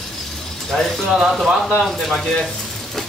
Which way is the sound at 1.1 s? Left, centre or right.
Centre.